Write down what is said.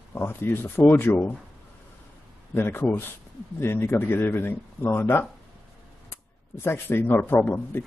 I'll have to use the forejaw. Then of course, then you've got to get everything lined up. It's actually not a problem.